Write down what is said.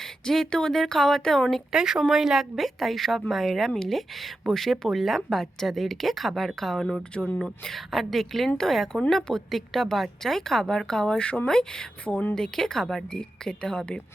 যেহেতু ওদের খাওয়াতে অনেকটাই সময় লাগবে, তাই সব মায়েরা মিলে বসে পড়লাম বাচ্চাদেরকে খাবার খাওয়ানোর জন্য। আর দেখলেন তো এখন না প্রত্যেকটা বাচ্চাই খাবার খাওয়ার সময় ফোন দেখে খাবার দিয়ে খেতে হবে।